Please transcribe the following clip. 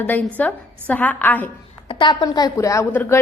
अर्धा इंच 6 आहे. आता आपण काय करूया, अगोदर.